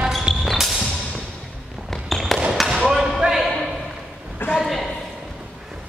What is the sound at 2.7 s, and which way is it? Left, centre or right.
Basketball bounce, centre.